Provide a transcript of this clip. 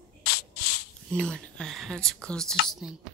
Knew it. I had to close this thing.